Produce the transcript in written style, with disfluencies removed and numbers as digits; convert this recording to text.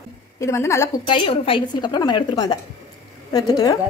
இது வந்து நல்லா குக் ஆகி ஒரு 5 விசிலுக்கு அப்புறம் நம்ம எடுத்துருக்கோம். இதை எடுத்துட்டு.